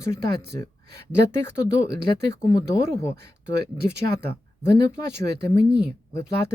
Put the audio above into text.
Консультацію. Для тих, кому дорого, то, дівчата, ви не оплачуєте мені, ви платите.